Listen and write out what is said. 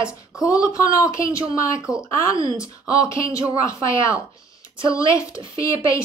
Call upon Archangel Michael and Archangel Raphael to lift fear-based